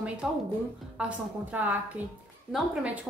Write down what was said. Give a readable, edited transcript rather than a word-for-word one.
Momento algum ação contra a acne, não promete.